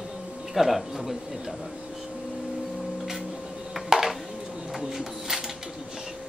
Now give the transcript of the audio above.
ピカルある、そこにエンターある。